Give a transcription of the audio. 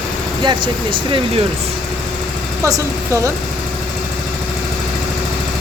Gerçekleştirebiliyoruz. Basılı tutalım.